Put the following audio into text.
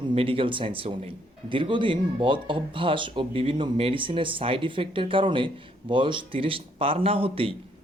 Medical সায়েন্সেও নেই। দীর্ঘদিন বদ অভ্যাস ও বিভিন্ন মেডিসিনের সাইড ইফেক্টের কারণে বয়স 30 পার না হতেই।